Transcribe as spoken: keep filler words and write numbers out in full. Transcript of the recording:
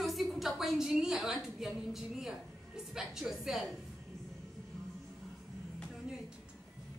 Usiku utakuwa engineer. I want to be an engineer. Respect yourself. Na unyoe kitu.